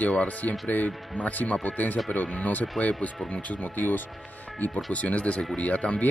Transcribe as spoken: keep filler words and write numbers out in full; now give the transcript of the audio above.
Llevar siempre máxima potencia, pero no se puede, pues por muchos motivos y por cuestiones de seguridad también.